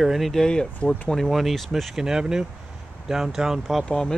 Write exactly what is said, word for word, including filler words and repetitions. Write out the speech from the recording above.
Or any day at four twenty-one East Michigan Avenue, downtown Paw Paw, Michigan.